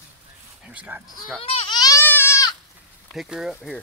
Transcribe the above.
Here, Scott. Scott. Pick her up here.